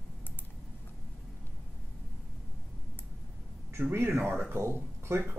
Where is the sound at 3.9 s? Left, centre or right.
Right.